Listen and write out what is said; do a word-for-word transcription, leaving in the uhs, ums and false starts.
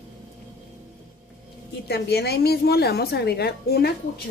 Y también ahí mismo le vamos a agregar una cucharada.